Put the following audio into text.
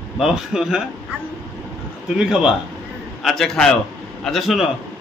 বাবা খাবে না? তুমি খাবা? আচ্ছা খাও। আচ্ছা শোনো।